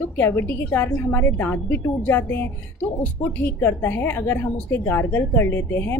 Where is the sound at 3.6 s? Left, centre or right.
Left.